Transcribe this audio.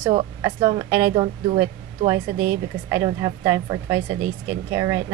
So as long, and I don't do it twice a day because I don't have time for twice a day skincare right now.